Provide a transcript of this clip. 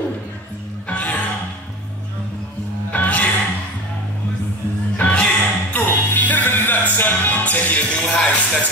Yeah. Yeah. Yeah. Go. Hit the nuts up. Take you to new heights. Let's